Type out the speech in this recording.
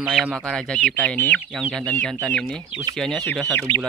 Ayam Makaraja kita ini, yang jantan-jantan ini, usianya sudah 1 bulan.